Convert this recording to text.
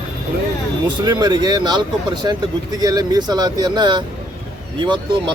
ಮುಸ್ಲಿಮರಿಗೆ 4% ಗುತ್ತಿಗೆಯಲ್ಲಿ ಮೀಸಲಾತಿಯನ್ನು ಇವತ್ತು.